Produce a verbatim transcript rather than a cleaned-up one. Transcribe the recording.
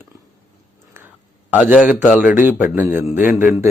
ఆ జాగ్రత్త ఆల్రెడీ పెట్టడం జరిగింది. ఏంటంటే.